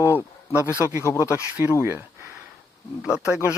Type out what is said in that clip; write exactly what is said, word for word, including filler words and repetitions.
Na wysokich obrotach świruje. Dlatego, że